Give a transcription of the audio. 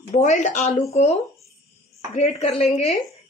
Boiled आलू को great कर लेंगे।